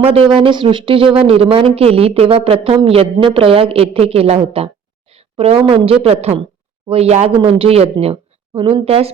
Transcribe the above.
ब्रह्मदेवाने सृष्टी जेव्हा निर्माण केली तेव्हा प्रथम यज्ञ प्रयाग येथे केला होता. प्र म्हणजे प्रथम व याग म्हणजे यज्ञ, म्हणून त्यास.